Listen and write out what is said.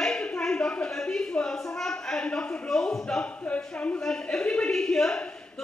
Like to thank Dr. Latif Sahab and Dr. Rauf, Dr. Shamul and everybody here.